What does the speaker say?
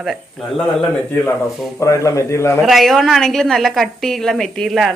നല്ല നല്ല മെറ്റീരിയൽ ആട്ടോ, സൂപ്പർ ആയിട്ടുള്ള മെറ്റീരിയൽ ആണ്. റയോൺ ആണെങ്കിൽ നല്ല കട്ടിയുള്ള മെറ്റീരിയൽ ആണ്.